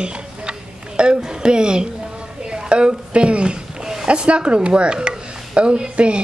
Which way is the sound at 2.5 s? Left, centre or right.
Right.